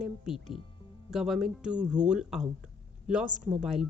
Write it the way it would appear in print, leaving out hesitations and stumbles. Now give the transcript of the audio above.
Government to roll out lost mobile.